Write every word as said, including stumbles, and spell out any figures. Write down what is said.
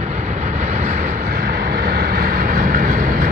(no speech)